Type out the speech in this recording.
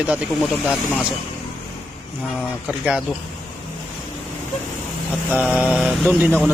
Dati kong motor dati, mga sir. Kargado. At doon din ako.